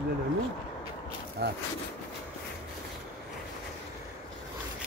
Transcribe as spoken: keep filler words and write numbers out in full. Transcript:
العمود. آه.